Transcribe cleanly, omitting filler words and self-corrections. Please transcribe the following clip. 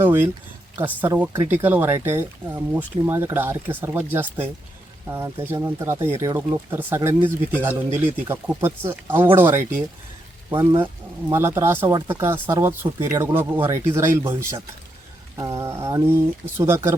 होईल का सर्व क्रिटिकल व्हरायटी आहे. मोस्टली माझ्याकडे RK सर्वात जास्त आहे. त्याच्यानंतर आता हे रेड ग्लोब तर सगळ्यांनीच भीती घालून दिली होती का खूपच अवघड व्हरायटी आहे, पण मला तर असं वाटतं का सर्वात सोपी red globe varieties राहील भविष्यात. आणि सुधाकर.